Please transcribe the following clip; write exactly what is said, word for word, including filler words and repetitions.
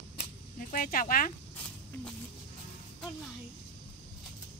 Lấy que chọc á? Ừ. Con lấy.